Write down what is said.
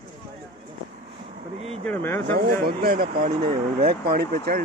پر یہ جڑا میں سمجھا۔ وہ وگدا ہے نا پانی نے، ہن ویکھ پانی پہ چڑھ۔